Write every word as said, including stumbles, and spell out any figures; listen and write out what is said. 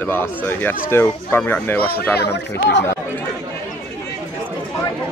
The bar. So yeah, still Banbury United nil, West Brom Albion under twenty-threes now.